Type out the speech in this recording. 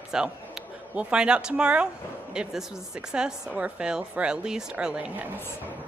So we'll find out tomorrow if this was a success or a fail for at least our laying hens.